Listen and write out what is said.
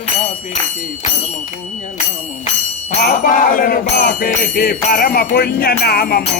బాపేటి పరమ పుణ్యనామము. పాపాలను బాపేటి పరమ పుణ్యనామము.